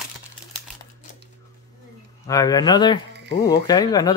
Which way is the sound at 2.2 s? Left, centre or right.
Centre.